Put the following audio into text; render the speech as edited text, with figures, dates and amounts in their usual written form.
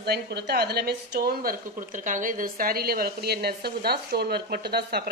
Design கொடுத்து அதுலயுமே stone work கொடுத்துருக்காங்க. இது சாரிலே வரக்கூடிய நெசவு தான், ஸ்டோன் ஒர்க் மட்டும் தான்.